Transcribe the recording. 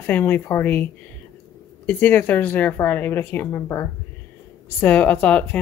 Family party. It's either Thursday or Friday, but I can't remember. So I thought